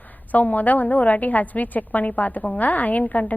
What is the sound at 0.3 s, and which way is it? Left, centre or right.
A woman's voice, left.